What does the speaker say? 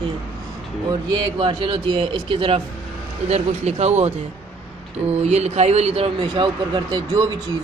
और ये एक वार्शल होती है, इसकी तरफ इधर कुछ लिखा हुआ होता है, तो ये लिखाई वाली तरफ हमेशा ऊपर करते हैं जो भी चीज़।